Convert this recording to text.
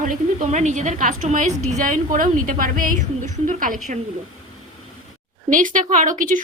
তাহলে কিন্তু তোমরা নিজেদের কাস্টমাইজ ডিজাইন করেও নিতে পারবে এই সুন্দর সুন্দর কালেকশনগুলো। নেক্সট দেখো আরও কিছু।